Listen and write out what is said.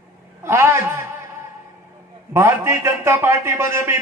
आज भारतीय जनता पार्टीमध्ये मी.